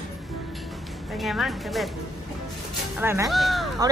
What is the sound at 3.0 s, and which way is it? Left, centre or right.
Speech, centre.